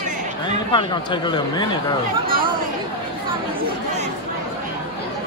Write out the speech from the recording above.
Dang, it's probably gonna take a little minute though.